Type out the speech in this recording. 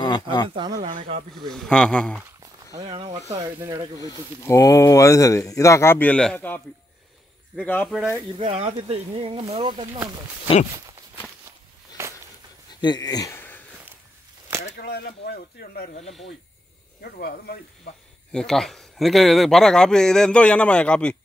അതിന് തണലാണ് കാപ്പിക്ക് വേണ്ടത്. അതിനാണ് വട്ട ഇതിനിടയ്ക്ക് പിടിപ്പിച്ചിരിക്കുന്നത്. ഓ, അത് ശരി. ഇതാ കാപ്പി അല്ലേ? കാപ്പി. ഇത് കാപ്പിയുടെ ഇത് ആദ്യത്തെ ഇനി അങ്ങ് മേളോട്ടെല്ലാം ഉണ്ട്. ഇടയ്ക്കുള്ളതെല്ലാം പോയ ഒത്തിരി ഉണ്ടായിരുന്നു, എല്ലാം പോയി. ഇങ്ങോട്ട് വാ, അത് മതി. വാ. നിനക്ക് ഇത് പറ, കാപ്പി ഇത് എന്തോ ഇനമായ കാപ്പി?